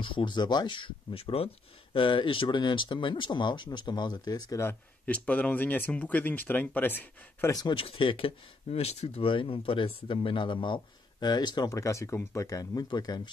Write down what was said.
Uns furos abaixo, mas pronto. Estes brilhantes também não estão maus, não estão maus até. Se calhar este padrãozinho é assim um bocadinho estranho, parece uma discoteca, mas tudo bem, não parece também nada mal. Este cromo por acaso ficou muito bacana, muito bacana.